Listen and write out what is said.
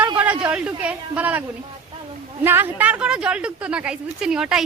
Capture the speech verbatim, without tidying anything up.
ঘরে জল ঢুকে ভালো লাগবো নি? না, তার ঘরে জল ঢুকতো না গাইস, বুঝছেন? ওটাই।